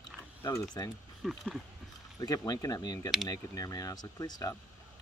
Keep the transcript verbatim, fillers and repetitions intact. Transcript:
That was a thing. They kept winking at me and getting naked near me, and I was like, please stop.